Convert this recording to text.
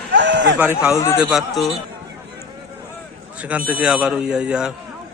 Referee foul দিতে পারতো, সেখান থেকে আবার ইয়াইয়া।